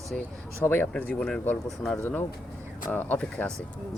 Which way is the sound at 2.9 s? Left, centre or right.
Left.